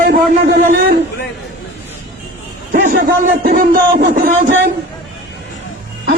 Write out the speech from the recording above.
এই বর্ণাঢ্য র্যালির যে সকল নেতৃবৃন্দ উপস্থিত হয়েছেন।